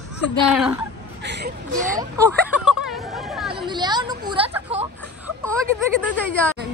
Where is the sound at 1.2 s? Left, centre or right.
Right.